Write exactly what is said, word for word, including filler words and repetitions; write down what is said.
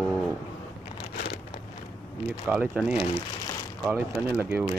ये काले चने हैं, ये काले चने लगे हुए।